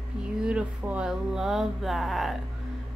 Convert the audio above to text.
Beautiful. I love that.